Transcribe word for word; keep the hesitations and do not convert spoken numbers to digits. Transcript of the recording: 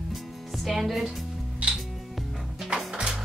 Standard.